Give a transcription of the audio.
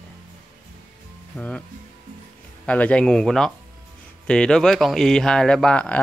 Đây là dây nguồn của nó. Thì đối với con i203.